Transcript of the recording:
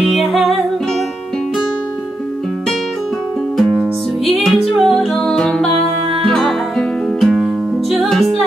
End. So years roll on by, just